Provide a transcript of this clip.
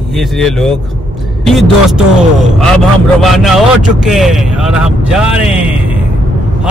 इसलिए लोग। जी दोस्तों, अब हम रवाना हो चुके हैं और हम जा रहे हैं।